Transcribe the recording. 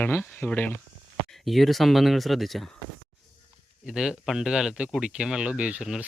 ഇവിടെയാണ്. ഈ ഒരു സംഭവം നിങ്ങൾ ശ്രദ്ധിച്ചാ? ഇത് പണ്ട് കാലത്ത് കുടിക്കാൻ വെള്ളം ഉപയോഗിച്ചിരുന്നൊരു.